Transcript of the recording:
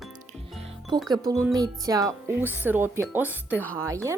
Поки полуниця у сиропі остигає,